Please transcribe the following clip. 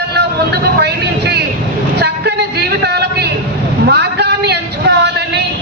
ముందుకు పయనించి చక్కని జీవితాలకి మార్గాన్ని ఎంచుకోవాలని.